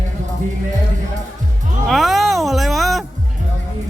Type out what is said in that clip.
ทีมแล้วทีครับ อ้าวอะไรวะ